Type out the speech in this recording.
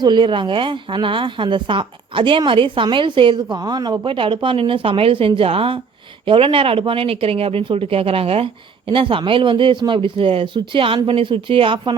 சொல்லிடுறாங்க. ஆனால் அதே மாதிரி சமையல் செய்கிறதுக்கும் நம்ம போய்ட்டு அடுப்பாக நின்று சமையல் செஞ்சால் எவ்வளோ நேரம் அடுப்பானே நிற்கிறீங்க அப்படின்னு சொல்லிட்டு கேட்குறாங்க. என்ன சமையல் வந்து சும்மா இப்படி சுவிட்சு ஆன் பண்ணி சுவிட்சு ஆஃப் பண்ண.